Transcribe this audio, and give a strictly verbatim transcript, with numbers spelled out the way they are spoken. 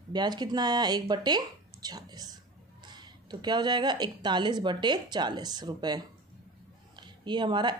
ब्याज कितना आया? एक बटे चालीस, तो क्या हो जाएगा? इकतालीस बटे चालीस रुपये। ये हमारा।